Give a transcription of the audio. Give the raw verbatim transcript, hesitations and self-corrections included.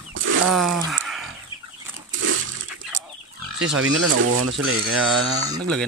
Ah, kasi sabi nila nauuhaw na sila eh, kaya naglagay.